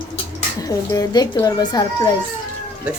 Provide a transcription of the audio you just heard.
দেখতে পারবে, সারপ্রাইজ।